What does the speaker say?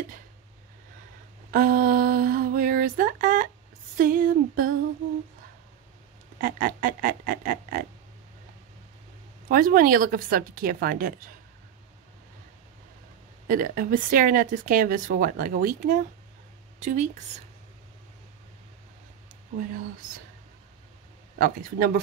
Where is the at symbol? At, at, at, at, at, at, at. Why is it when you look up stuff you can't find it? I was staring at this canvas for what, like a week now? 2 weeks? What else? Okay, so number